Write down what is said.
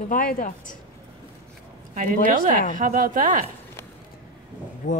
The viaduct. I didn't know that. How about that? Whoa.